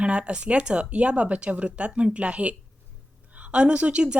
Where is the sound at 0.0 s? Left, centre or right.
Right.